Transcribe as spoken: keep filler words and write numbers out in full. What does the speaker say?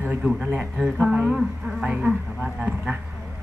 ธออยู่นั่นแหละ เธอก็ไป อ๋อ ไปแบบว่านะ